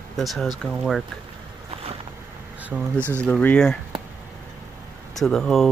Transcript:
That's how it's gonna work. So this is the rear to the whole.